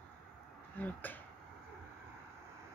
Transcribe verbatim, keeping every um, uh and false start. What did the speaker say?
이렇게.